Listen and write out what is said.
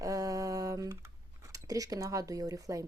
Трішки нагадує Oriflame.